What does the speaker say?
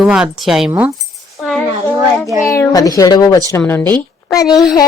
అధ్యాయము 17వ వచనం నుండి.